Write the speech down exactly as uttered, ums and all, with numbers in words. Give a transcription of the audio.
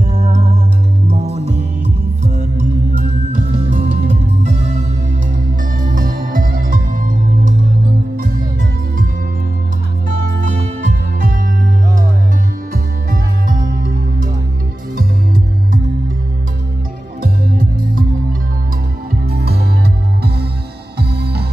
Mâu Ni Phật.